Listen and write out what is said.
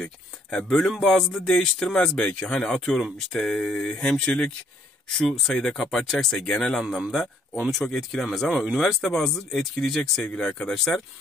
Yani bölüm bazlı değiştirmez belki. Hani atıyorum işte hemşirelik şu sayıda kapatacaksa genel anlamda onu çok etkilemez ama üniversite bazlı etkileyecek sevgili arkadaşlar.